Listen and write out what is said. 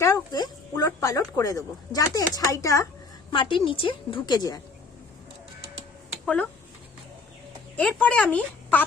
ওকে উলট পালট করে দেবো যাতে ছাইটা মাটির নিচে ঢুকে যায়। হলো। এরপরে আমি